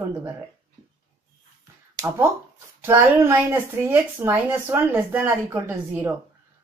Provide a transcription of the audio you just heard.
கொண்டு வர்றேன். அப்போ 12 minus 3x minus 1 less than or equal to 0.